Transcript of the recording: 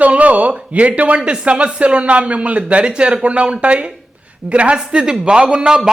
ఎటువంటి సమస్యలున్నా మిమ్మల్ని దరిచేరకుండా ఉంటాయి. గ్రహస్థితి బాగున్నా.